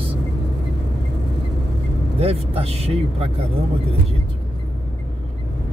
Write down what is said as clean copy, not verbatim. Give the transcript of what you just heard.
Deve estar cheio pra caramba, acredito.